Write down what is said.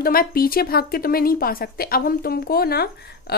तुम्हारे पीछे भाग के तुम्हें नहीं पा सकते, अब हम तुमको ना।